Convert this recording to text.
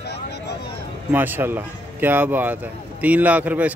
माशाल्लाह, क्या बात है। 3 लाख रुपए।